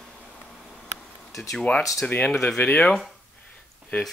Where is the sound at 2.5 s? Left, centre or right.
Left.